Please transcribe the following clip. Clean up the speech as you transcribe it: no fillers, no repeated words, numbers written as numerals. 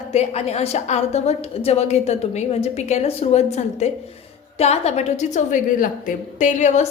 आणि अशा अर्धवट जेव्हा घेता तुम्ही, म्हणजे पिकायला सुरुवात झालते, त्या टमॅटोची चव वेगळी लागते. तेल व्यवस्थित.